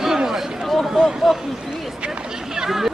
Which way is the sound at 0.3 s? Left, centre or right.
Centre.